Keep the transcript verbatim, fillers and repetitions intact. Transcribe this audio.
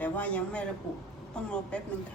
แต่ว่ายังไม่ระบุต้องรอแป๊บนึงค่ะ